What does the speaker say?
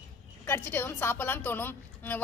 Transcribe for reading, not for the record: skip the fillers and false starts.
கடிச்சிட்டு எதுவும் சாப்பிடலாம்னு தோணும்.